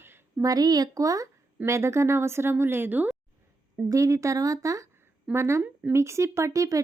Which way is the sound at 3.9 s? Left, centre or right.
Right.